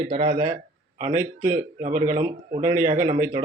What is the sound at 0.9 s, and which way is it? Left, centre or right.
A man's voice, right.